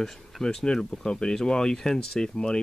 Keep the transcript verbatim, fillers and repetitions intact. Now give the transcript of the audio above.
Most, most notable companies. While you can save money.